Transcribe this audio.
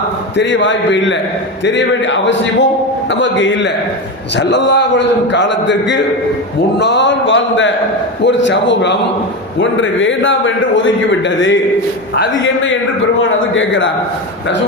தெரிய வாய்ப்பு இல்லை, தெரிய வேண்டிய அவசியமும் நமக்கு இல்லை. ஸல்லல்லாஹு அலைஹி வஸல்லம் காலத்திற்கு முன்னால் வாழ்ந்த ஒரு சமூகம் ஒன்றை வேண்டாம் என்று ஒதுக்கிவிட்டது. அது என்ன என்று பெருமானார் கேட்கிறார்.